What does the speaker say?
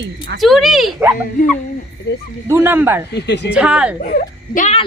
চুরি। 2 নাম্বার ঝাল। ডাল।